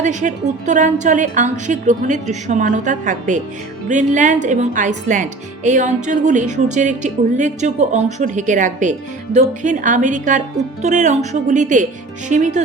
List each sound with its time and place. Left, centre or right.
0.0 s a woman's voice: right